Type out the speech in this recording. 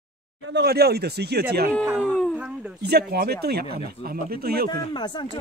落来了，伊就随去食。伊才赶欲转来，暗啊暗啊欲转歇睏。马上就。